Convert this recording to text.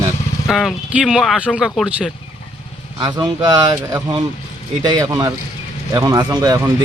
কি আশঙ্কা করছেন? আশঙ্কা এখন এটাই, এখন আর এখন আশঙ্কা এখন।